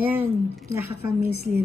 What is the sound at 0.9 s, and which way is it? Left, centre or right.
Speech, right.